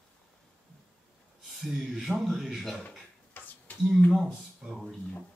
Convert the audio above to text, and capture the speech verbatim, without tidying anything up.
C'est Jean Dréjac, immense parolier.